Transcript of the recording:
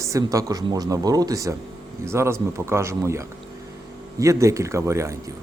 З цим також можна боротися, і зараз ми покажемо як. Є декілька варіантів.